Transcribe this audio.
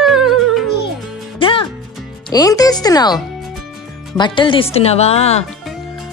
ఏం తీస్తున్నావు? బట్టలు తీస్తున్నావా?